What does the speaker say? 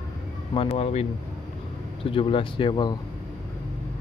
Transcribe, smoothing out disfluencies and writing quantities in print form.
Manual Win 17 Jewel.